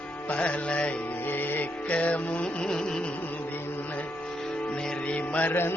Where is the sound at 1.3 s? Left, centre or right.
Left.